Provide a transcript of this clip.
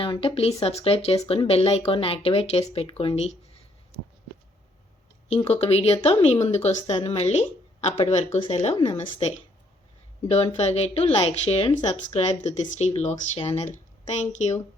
ఉంటే please subscribe చేసుకొని bell icon activate చేసి పెట్టుకోండి. ఇంకొక వీడియోతో మీ ముందుకు వస్తాను మళ్ళీ. అప్పటి వరకు సెలవు, నమస్తే. Don't forget to like, share and subscribe Duthisri Vlogs channel. Thank you.